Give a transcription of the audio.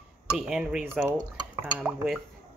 The end result with